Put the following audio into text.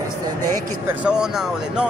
De X persona o de no.